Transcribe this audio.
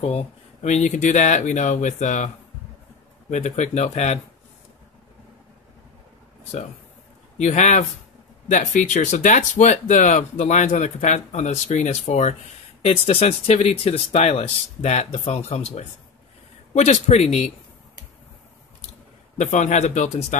I mean, you can do that, you know, with the quick notepad. So you have that feature. So that's what the lines on the screen is for. It's the sensitivity to the stylus that the phone comes with, which is pretty neat. The phone has a built-in stylus.